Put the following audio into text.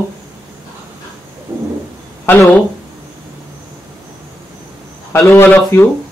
Hello. Hello all of you.